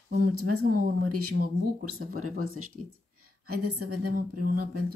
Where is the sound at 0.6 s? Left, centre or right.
Right.